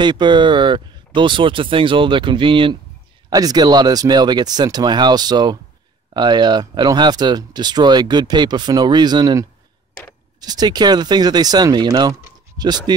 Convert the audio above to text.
Paper or those sorts of things, although they're convenient. I just get a lot of this mail that gets sent to my house, so I don't have to destroy good paper for no reason, and just take care of the things that they send me, you know. Just